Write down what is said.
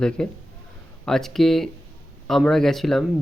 থেকে। আজকে আমরা গেছিলাম।